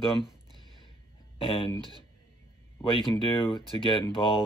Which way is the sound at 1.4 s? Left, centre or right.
Centre.